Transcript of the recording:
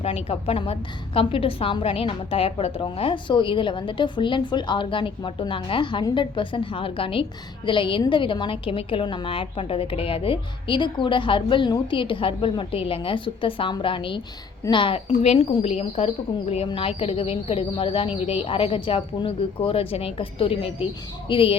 சாம்பிராணி கப்பை நம்ம கம்ப்யூட்டர் சாம்பிராணியை நம்ம தயார்படுத்துகிறோங்க. ஸோ இதில் வந்துட்டு full and full organic மட்டும்தாங்க, 100% ஆர்கானிக். இதில் எந்த விதமான கெமிக்கலும் நம்ம ஆட் பண்ணுறது கிடையாது. இது கூட ஹெர்பல் 108 ஹெர்பல் மட்டும் இல்லைங்க, சுத்த சாம்பிராணி, வெண்குங்குளியம், கருப்பு குங்குளியம், நாய்க்கடுகு, வெண்கடுகு, மருதாணி விதை, அரகஜா, புனுகு, கோரஜனை, கஸ்தூரி மேத்தி, இது.